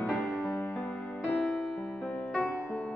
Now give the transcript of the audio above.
(no speech)